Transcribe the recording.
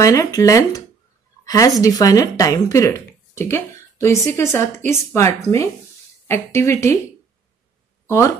Definite length has definite time period. ठीक है, तो इसी के साथ इस पार्ट में एक्टिविटी और।